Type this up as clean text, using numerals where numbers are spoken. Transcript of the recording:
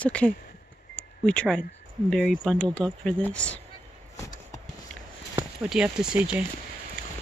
It's okay. We tried. I'm very bundled up for this. What do you have to say, Jay?